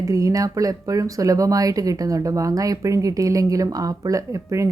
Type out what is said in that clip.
Green apple എപ്പോഴും സുലഭമായിട്ട് കിട്ടുന്നുണ്ട്. മാങ്ങ എപ്പോഴും കിട്ടിയില്ലെങ്കിലും ആപ്പിൾ എപ്പോഴും.